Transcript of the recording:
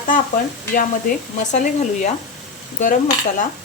आता आपण यामध्ये मसाले घालूया. गरम मसाला.